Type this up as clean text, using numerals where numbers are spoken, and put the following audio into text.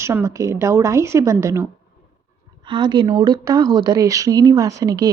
ಆಶ್ರಮಕ್ಕೆ ದೌಡಾಯಿಸಿ ಬಂದನು. ಹಾಗೆ ನೋಡುತ್ತಾ ಹೋದರೆ ಶ್ರೀನಿವಾಸನಿಗೆ.